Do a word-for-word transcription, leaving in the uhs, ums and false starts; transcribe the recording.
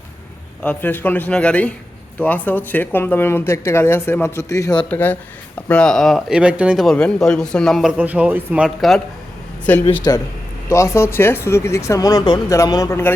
Fresh কন্ডিশনের গাড়ি। তো আছে হচ্ছে কম দামের মধ্যে একটা গাড়ি আছে, মাত্র তিরিশ হাজার টাকায় আপনারা আহ, এই বাইকটা নিতে পারবেন, দশ বছর নাম্বার করা সহ, smart card, self start. তো আছে হচ্ছে Suzuki Gixxer monotone, যারা মনোটন গাড়ি।